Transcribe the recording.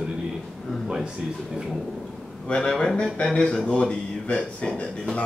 Really, what you see is a different. When I went there 10 days ago, the vet said that the